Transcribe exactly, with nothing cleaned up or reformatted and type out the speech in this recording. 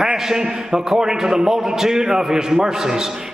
Compassion according to the multitude of his mercies.